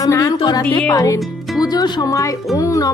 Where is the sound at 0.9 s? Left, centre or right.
Left.